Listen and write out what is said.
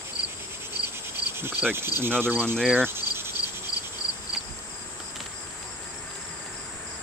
Looks like another one there.